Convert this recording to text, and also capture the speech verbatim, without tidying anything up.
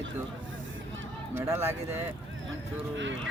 ಇತ್ತು. ಮೆಡಲ್ ಆಗಿದೆ ಒಂಚೂರು.